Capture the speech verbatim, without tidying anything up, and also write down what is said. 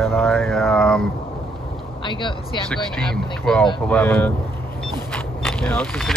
And I am I go, see, I'm going up sixteen, and it goes up. twelve, eleven. Yeah. Yeah, I was just